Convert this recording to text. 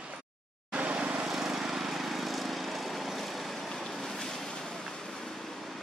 (no speech)